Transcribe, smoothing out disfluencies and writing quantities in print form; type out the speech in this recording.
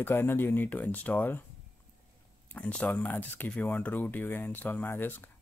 The kernel you need to install Magisk. If you want root, you can install Magisk.